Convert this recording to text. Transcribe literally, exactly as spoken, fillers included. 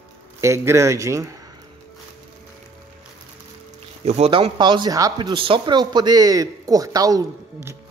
É grande, hein? Eu vou dar um pause rápido só pra eu poder cortar o